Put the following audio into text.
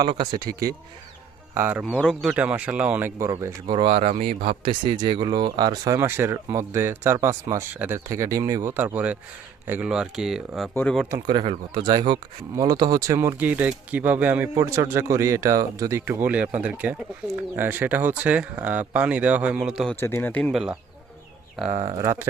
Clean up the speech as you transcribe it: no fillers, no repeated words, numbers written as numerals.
পালক আছে ঠিকই। আর মোরগ দুইটা মাশাআল্লাহ অনেক বড়, বেশ বড়। আর আমি ভাবতেছি যে এগুলো আর 6 মাসের মধ্যে 4-5 মাস এদের থেকে ডিম নিব, তারপরে এগুলো আর কি পরিবর্তন করে ফেলবো। তো যাই হোক, মূলত হচ্ছে মুরগির কিভাবে আমি পরিচর্যা করি এটা যদি একটু বলি আপনাদেরকে, সেটা হচ্ছে পানি দেওয়া হয় মূলত হচ্ছে দিনে 3 বেলা, রাত্রে।